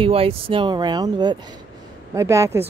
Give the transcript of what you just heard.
White snow around, but my back is